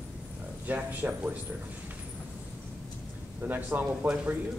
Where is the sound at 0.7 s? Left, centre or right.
Right.